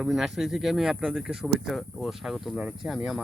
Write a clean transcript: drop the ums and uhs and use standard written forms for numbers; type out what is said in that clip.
Nursery থেকে আমি আপনাদেরকে শুভেচ্ছা ও স্বাগত জানাচ্ছি। আমি আমার।